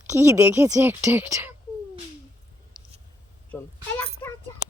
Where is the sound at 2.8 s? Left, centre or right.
Centre.